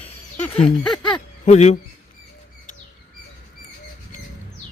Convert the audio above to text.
શું થયું?